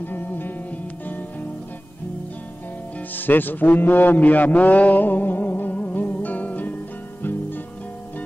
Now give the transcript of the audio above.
Se esfumó mi amor.